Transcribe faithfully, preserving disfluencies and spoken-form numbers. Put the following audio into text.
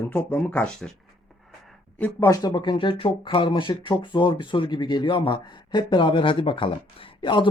Toplamı kaçtır? İlk başta bakınca çok karmaşık, çok zor bir soru gibi geliyor ama hep beraber hadi bakalım. Bir adım